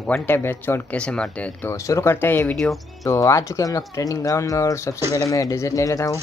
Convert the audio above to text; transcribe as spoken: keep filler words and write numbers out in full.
One tap headshot कैसे मारते हैं। तो शुरू करते हैं ये वीडियो। तो आ चुके हैं हम लोग ट्रेनिंग ग्राउंड में और सबसे पहले मैं डेजर्ट ले लेता हूँ।